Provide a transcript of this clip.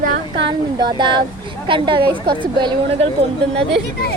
അതാ കാണുന്നുണ്ടോ? അതാ കണ്ടോ ഗൈസ്, കുറച്ച് ബലൂണുകൾ പൊന്തുന്നത്.